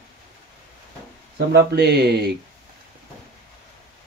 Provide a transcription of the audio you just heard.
สำหรับเลข